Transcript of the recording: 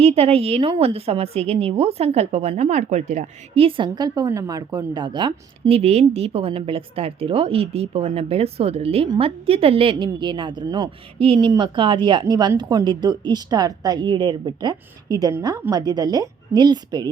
ಈ ಥರ ಏನೋ ಒಂದು ಸಮಸ್ಯೆಗೆ ನೀವು ಸಂಕಲ್ಪವನ್ನು ಮಾಡ್ಕೊಳ್ತೀರ. ಈ ಸಂಕಲ್ಪವನ್ನು ಮಾಡಿಕೊಂಡಾಗ ನೀವೇನು ದೀಪವನ್ನು ಬೆಳಗಿಸ್ತಾ ಇರ್ತೀರೋ, ಈ ದೀಪವನ್ನು ಬೆಳಗಿಸೋದ್ರಲ್ಲಿ ಮಧ್ಯದಲ್ಲೇ ನಿಮಗೇನಾದ್ರೂ ಈ ನಿಮ್ಮ ಕಾರ್ಯ ನೀವು ಅಂದ್ಕೊಂಡಿದ್ದು ಇಷ್ಟಾರ್ಥ ಈಡೇರಿಬಿಟ್ರೆ ಇದನ್ನು ಮಧ್ಯದಲ್ಲೇ ನಿಲ್ಲಿಸಬೇಡಿ.